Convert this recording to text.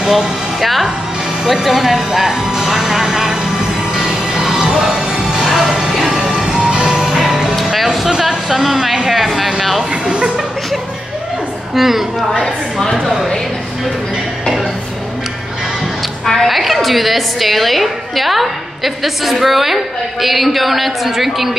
Yeah? What donut is that? I also got some of my hair in my mouth. I can do this daily, yeah? If this is brewing, eating donuts and drinking beer.